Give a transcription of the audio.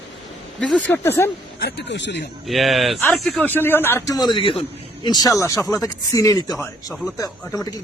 Business করতেছেন, আরেকটু কৌশলী হন। আরেকটু কৌশলী হন, আরেকটু মনোযোগী হন, ইনশাল্লাহ সফলতাকে ছিনিয়ে নিতে হয়। সফলতা অটোমেটিকলি।